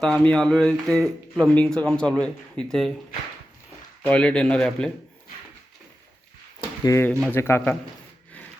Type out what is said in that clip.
आता आम्ही आलो आहे, इथे प्लंबिंगचं काम चालू आहे. इथे टॉयलेट येणार आहे आपले. हे माझे काका.